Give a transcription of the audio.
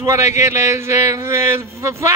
What I get, ladies and